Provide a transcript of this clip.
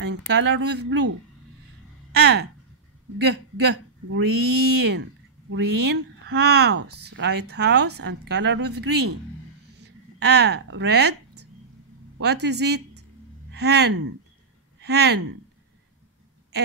And color with blue. A, G, G, green, green house. Write house and color with green. A red, what is it? Hen, hen.